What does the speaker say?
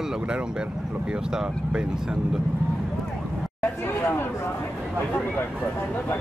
Lograron ver lo que yo estaba pensando.